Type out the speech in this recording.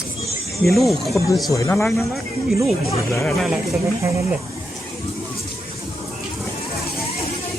มีลูกคนสวยๆน่ารักน่ารักมีลูกหมดเลยนะน่ารักทั้งนั้นเลย